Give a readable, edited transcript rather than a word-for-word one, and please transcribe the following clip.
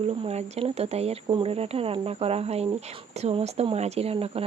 মাছ জানো তো, তাই আর কুমড়ো ডাঁটা রান্না করা হয়নি, সমস্ত মাছই রান্না করা।